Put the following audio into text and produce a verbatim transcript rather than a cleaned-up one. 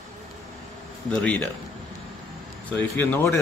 the reader. So if you notice,